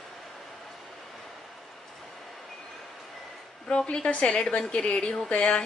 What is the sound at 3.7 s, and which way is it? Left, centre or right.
A woman's voice, left.